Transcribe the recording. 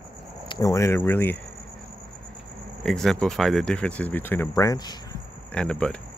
I wanted to really exemplify the differences between a branch and a bud.